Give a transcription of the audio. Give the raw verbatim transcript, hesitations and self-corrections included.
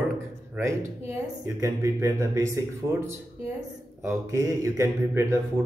Right? Yes. You can prepare the basic foods. Yes. Okay, you can prepare the food.